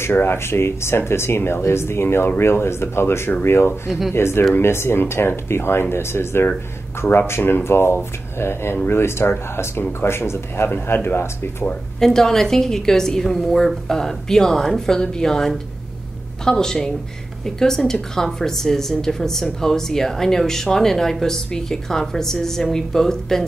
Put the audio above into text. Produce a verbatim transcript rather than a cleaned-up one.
Actually sent this email? Is the email real? Is the publisher real? Mm-hmm. Is there misintent behind this? Is there corruption involved? Uh, and really start asking questions that they haven't had to ask before. And Don, I think it goes even more uh, beyond, further beyond publishing. It goes into conferences and different symposia. I know Sean and I both speak at conferences, and we've both been